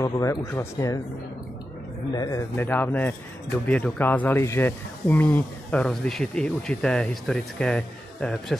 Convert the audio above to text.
Archeologové už vlastně v nedávné době dokázali, že umí rozlišit i určité historické přesahy.